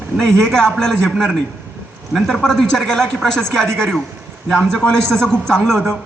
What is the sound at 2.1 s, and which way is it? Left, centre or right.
A man's voice, centre.